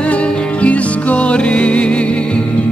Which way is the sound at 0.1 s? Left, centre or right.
Left.